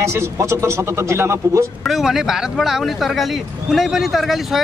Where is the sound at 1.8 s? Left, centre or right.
Centre.